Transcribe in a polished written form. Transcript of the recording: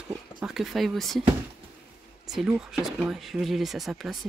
Trop. Marque 5 aussi. C'est lourd, ouais, je vais les laisser à sa place.